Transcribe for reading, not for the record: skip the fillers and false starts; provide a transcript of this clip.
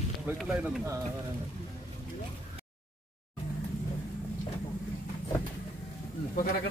Plate ലൈനൊന്നും.